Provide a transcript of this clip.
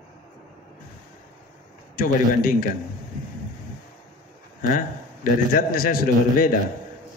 Coba dibandingkan. Hah? Dari zatnya saya sudah berbeda.